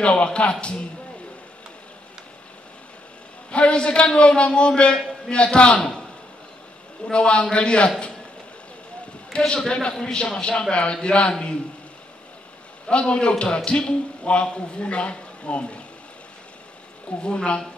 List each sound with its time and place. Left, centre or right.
0.0 s a man's voice: left
3.5 s a man's voice: left
5.8 s a man's voice: centre
7.1 s a man's voice: left
9.5 s a man's voice: centre
12.8 s a man's voice: left
17.2 s a man's voice: left